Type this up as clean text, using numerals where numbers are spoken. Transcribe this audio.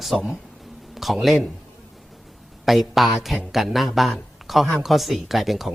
สม ของเล่น ไปปาแข่งกันหน้าบ้าน ข้อห้ามข้อ 4 กลายเป็นของ